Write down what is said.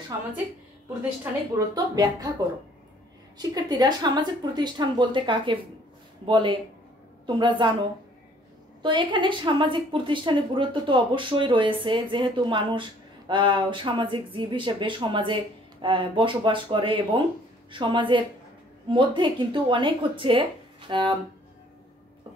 সামাজিক প্রতিষ্ঠানের গুরুত্ব ব্যাখ্যা করো। শিক্ষার্থীরা, সামাজিক প্রতিষ্ঠান বলতে কাকে বলে তোমরা জানো। তো এখানে সামাজিক প্রতিষ্ঠানের গুরুত্ব তো অবশ্যই রয়েছে, যেহেতু মানুষ সামাজিক জীব হিসেবে সমাজে বসবাস করে এবং সমাজের মধ্যে কিন্তু অনেক হচ্ছে।